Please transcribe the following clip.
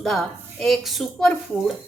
एक सुपरफूड.